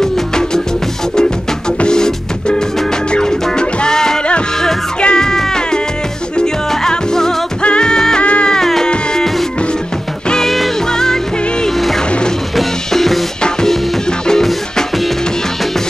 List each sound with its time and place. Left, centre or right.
0.0 s music: centre
1.8 s music: centre
8.2 s music: left
8.5 s music: centre
10.4 s music: centre
10.9 s music: centre
12.5 s music: centre
13.4 s music: centre